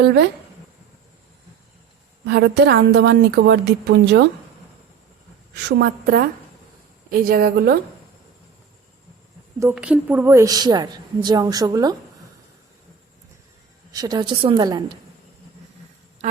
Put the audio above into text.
বলবে? ভারতের আন্দামান নিকোবর দ্বীপপুঞ্জ, সুমাত্রা, এই জায়গাগুলো। দক্ষিণ পূর্ব এশিয়ার যে অংশগুলো সেটা হচ্ছে সুন্দাল্যান্ড।